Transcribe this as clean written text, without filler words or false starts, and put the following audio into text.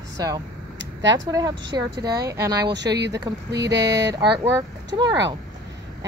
So that's what I have to share today, and I will show you the completed artwork tomorrow.